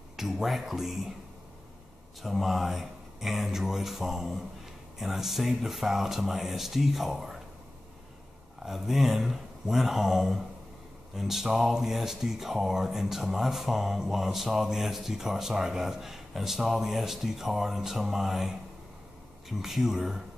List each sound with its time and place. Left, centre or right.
0.1 s speech: centre
2.2 s speech: centre
8.6 s speech: centre
19.6 s speech: centre